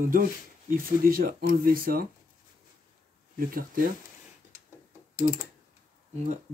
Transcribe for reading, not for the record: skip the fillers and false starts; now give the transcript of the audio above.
Donc il faut déjà enlever ça, le carter. Donc on va